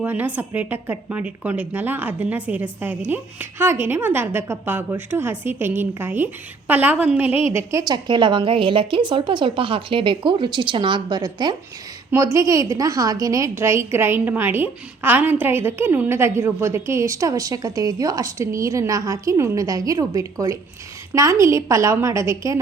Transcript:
ಹೂವನ್ನು ಸಪ್ರೇಟಾಗಿ ಕಟ್ ಮಾಡಿಟ್ಕೊಂಡಿದ್ನಲ್ಲ, ಅದನ್ನು ಸೇರಿಸ್ತಾ ಇದ್ದೀನಿ. ಹಾಗೆಯೇ ಒಂದು ಅರ್ಧ ಕಪ್ ಆಗುವಷ್ಟು ಹಸಿ ತೆಂಗಿನಕಾಯಿ. ಪಲಾವ್ ಅಂದಮೇಲೆ ಇದಕ್ಕೆ ಚಕ್ಕೆ, ಲವಂಗ, ಏಲಕ್ಕಿ ಸ್ವಲ್ಪ ಸ್ವಲ್ಪ ಹಾಕಲೇಬೇಕು, ರುಚಿ ಚೆನ್ನಾಗಿ ಬರುತ್ತೆ. ಮೊದಲಿಗೆ ಇದನ್ನು ಹಾಗೆಯೇ ಡ್ರೈ ಗ್ರೈಂಡ್ ಮಾಡಿ, ಆನಂತರ ಇದಕ್ಕೆ ನುಣ್ಣದಾಗಿ ರುಬ್ಬೋದಕ್ಕೆ ಎಷ್ಟು ಅವಶ್ಯಕತೆ ಇದೆಯೋ ಅಷ್ಟು ನೀರನ್ನು ಹಾಕಿ ನುಣ್ಣದಾಗಿ ರುಬ್ಬಿಟ್ಕೊಳ್ಳಿ. ನಾನಿಲ್ಲಿ ಪಲಾವ್ ಮಾಡೋದಕ್ಕೆ.